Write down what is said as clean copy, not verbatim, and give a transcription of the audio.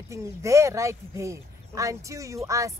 There, right there, until you ask.